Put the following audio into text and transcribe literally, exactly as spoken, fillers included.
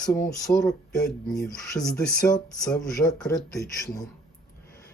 Максимум сорок п'ять днів. шістдесят – це вже критично.